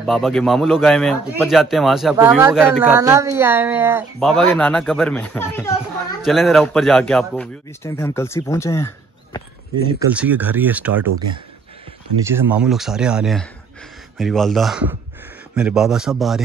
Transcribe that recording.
बाबा के मामू लोग आए हुए हैं, ऊपर जाते हैं, वहाँ से आपको व्यू वगैरह दिखाते हैं। भी आए हुए हैं। बाबा के नाना कब्र में। चलें जरा ऊपर जाके आपको व्यू। इस टाइम पे हम कलसी पहुंचे हैं। ये कलसी के घर ये स्टार्ट हो गए हैं। तो नीचे से मामू लोग सारे आ रहे हैं, मेरी वालदा, मेरे बाबा सब आ रहे हैं।